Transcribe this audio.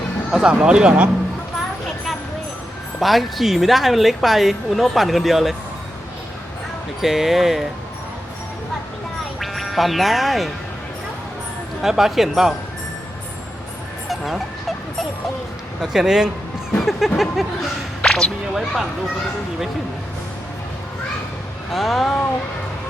เอาสามล้อดีกว่าเนาะ ป๊าแข่งกันด้วย ป้าขี่ไม่ได้มันเล็กไปอุโน่ปั่นคนเดียวเลย โอเค ปั่นไม่ได้ ปั่นได้ ให้ป้าเข็นเปล่าฮะ เก็บเอง เราเข็นเอง เขามีเอาไว้ปั่นลูกเขาไม่ได้มีไว้เข็นอ้าว